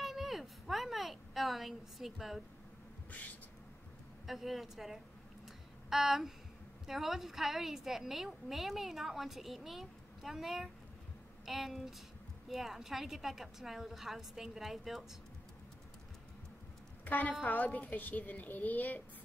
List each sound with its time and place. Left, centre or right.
0.0 s a sound: centre
4.3 s a woman's voice: centre
17.0 s a woman's voice: left